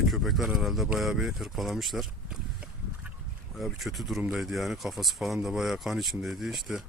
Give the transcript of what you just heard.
Köpekler herhalde bayağı bir hırpalamışlar. Bayağı bir kötü durumdaydı yani. Kafası falan da bayağı kan içindeydi. İşte.